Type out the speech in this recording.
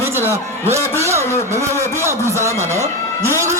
ချင်လားဝယ်ပေးအောင်လို့မဝယ်ဝယ်ပေးအောင်ပူစားမှာနော်။ငြိမ်း။